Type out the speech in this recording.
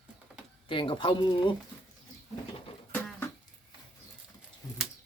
แกงกะเพราหมู ค่ะ